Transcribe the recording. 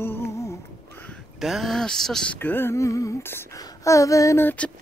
Der er så skønt at vende.